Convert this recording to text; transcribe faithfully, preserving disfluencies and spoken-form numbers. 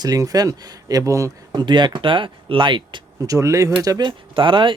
Ceiling fan এবং দু একটা লাইট জ্বললেই হয়ে যাবে। তারা।